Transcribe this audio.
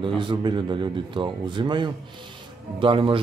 Do izobilja da ljudi to uzimaju. Da li može